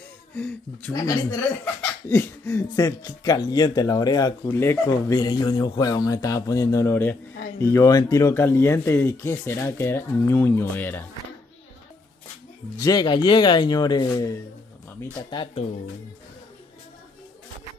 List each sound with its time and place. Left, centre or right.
0.3 s speech: centre
12.8 s speech: centre